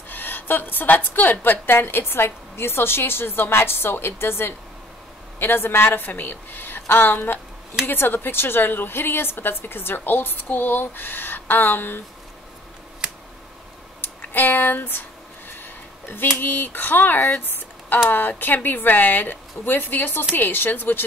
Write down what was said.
So that's good, but then it's like the associations don't match, so it doesn't matter for me. You can tell the pictures are a little hideous, but that's because they're old school. And the cards can be read with the associations, which